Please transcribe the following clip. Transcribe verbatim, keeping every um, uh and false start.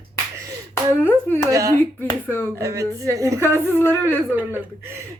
Anladınız mı ne kadar Ya. Büyük bir insan olduğunu? Evet. Yani imkansızları bile zorladık.